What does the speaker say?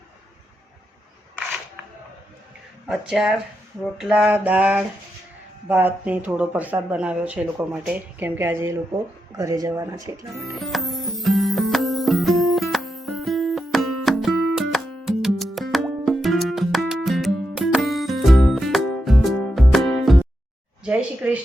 અચાર, રોટલા, દાળ, ભાતની થોડો પ્રસાદ બનાવ્યો છે એ લોકો માટે, કેમ કે આજે એ લોકો ઘરે જવાના છે એટલા માટે. જય શ્રી કૃષ્ણ.